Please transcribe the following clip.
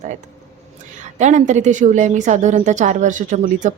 आहेत. त्यानंतर इथे शिवलं आहे मी साधारणतः 4 वर्षाच्या मुलीचं.